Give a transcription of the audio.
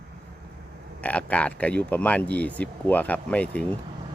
อากาศก็อยู่ประมาณ 20 กว่าครับ ไม่ถึง